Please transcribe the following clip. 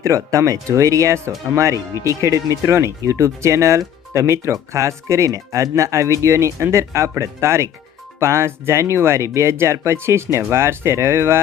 મિત્રો, તમે જોઈ રહ્યા છો અમારી વીટી ખેડૂત મિત્રોની યુટ્યુબ ચેનલ. તો મિત્રો, ખાસ કરીને આજના આ વિડીયોની અંદર આપણે તારીખ 5 જાન્યુઆરી 2025ને વાર છે રવિવાર.